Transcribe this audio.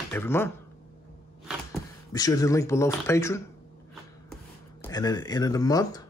every month. Be sure to link below for Patreon. And at the end of the month,